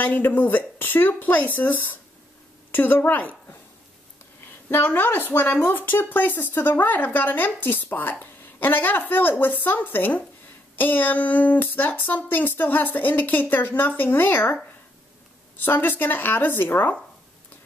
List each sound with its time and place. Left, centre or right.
0.0 s speech: left
4.6 s speech: left
15.6 s speech: left